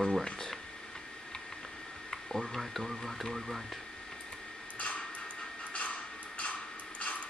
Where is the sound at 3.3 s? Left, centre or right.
Centre.